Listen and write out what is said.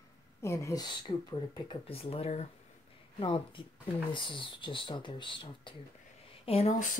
And his scooper to pick up his litter. And this is just other stuff too. And also.